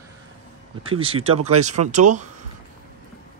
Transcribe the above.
The PVC double glazed front door.